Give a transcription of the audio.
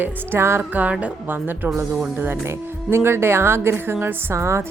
Star card വന്നിട്ടുള്ളത് കൊണ്ട് തന്നെ നിങ്ങളുടെ ആഗ്രഹങ്ങൾ.